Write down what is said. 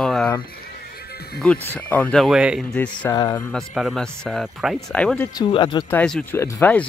Good on their way in this Maspalomas Pride. I wanted to advertise you, to advise